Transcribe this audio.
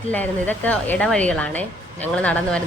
ഇല്ലായിരുന്നു. ഇതൊക്കെ ഇടവഴികളാണേ ഞങ്ങൾ നടന്നു വരുന്ന.